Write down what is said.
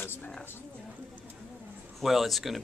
Pass? Well, it's going to